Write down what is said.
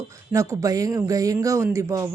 నాకు భయంగా ఉంది బాబు.